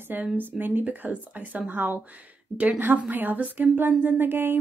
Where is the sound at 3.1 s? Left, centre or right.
Right.